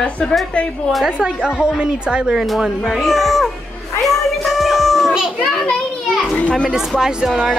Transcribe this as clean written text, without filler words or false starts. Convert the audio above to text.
That's the birthday boy. That's like a whole mini Tyler in one. Right? I know, you're so cute. You're a maniac. I'm in the splash zone, aren't